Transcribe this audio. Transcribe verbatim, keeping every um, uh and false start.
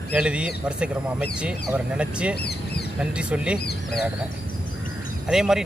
எழுதி வரிசை கிரமம் அமைச்சு அவரை நினச்சி நன்றி சொல்லி உரையாடுவேன். அதே மாதிரி.